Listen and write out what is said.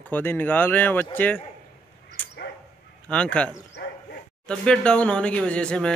खोदी निकाल रहे हैं बच्चे। अंकल तबीयत डाउन होने की वजह से मैं।